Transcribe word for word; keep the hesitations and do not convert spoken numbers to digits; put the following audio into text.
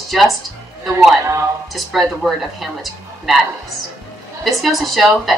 Just the one to spread the word of Hamlet's madness. This goes to show that